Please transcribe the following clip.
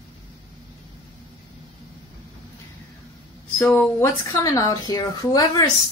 So what's coming out here? Whoever is